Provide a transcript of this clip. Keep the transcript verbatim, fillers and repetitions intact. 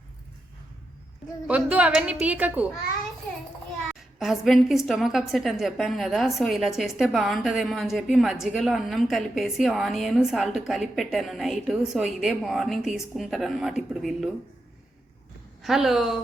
వద్దు, అవన్నీ పీకకు. హస్బెండ్కి స్టొమక్ అప్సెట్ అని చెప్పాను కదా, సో ఇలా చేస్తే బాగుంటుందేమో అని చెప్పి మజ్జిగలో అన్నం కలిపేసి ఆనియన్ సాల్ట్ కలిపి పెట్టాను నైట్. సో ఇదే మార్నింగ్ తీసుకుంటారనమాట ఇప్పుడు వీళ్ళు. హలో.